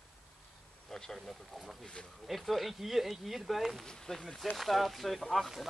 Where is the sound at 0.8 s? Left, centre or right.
Centre.